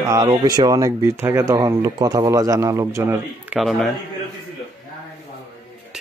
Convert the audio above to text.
আর অফিসে অনেক ভিড় থাকে, তখন লোক কথা বলা যায় না লোকজনের কারণে।